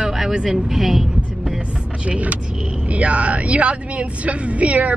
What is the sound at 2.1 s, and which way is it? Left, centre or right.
A woman's voice, right.